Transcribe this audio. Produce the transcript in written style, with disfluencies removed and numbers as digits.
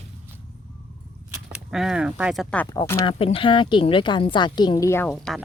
ต่ายจะตัดออกมาเป็น 5 กิ่งด้วยกันจากกิ่งเดียวตัด